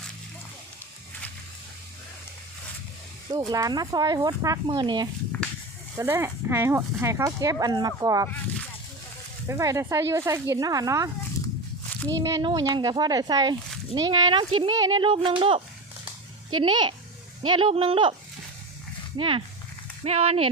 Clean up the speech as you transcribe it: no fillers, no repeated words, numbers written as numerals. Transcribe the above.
ลูกหลานมาซอยหดพักมือนี่ ก็เลยให้เขาเก็บอันมากอก ไปไว้ได้ใส่อยู่ใส่กินเนาะค่ะเนาะ มีเมนูหยังก็พอได้ใส่นี่ไงน้องกิมมี่นี่ลูกหนึ่งลูก กินนี่เนี่ยลูกหนึ่งลูก เนี่ย แม่ออนเห็น